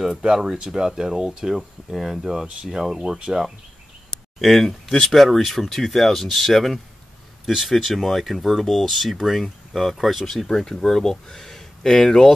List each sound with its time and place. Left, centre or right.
0.1 s speech: centre
4.4 s speech: centre
10.3 s speech: centre